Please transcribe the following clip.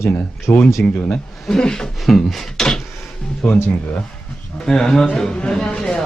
지네. 좋은 징조네. 좋은 징조야. 네, 안녕하세요. 안녕하세요.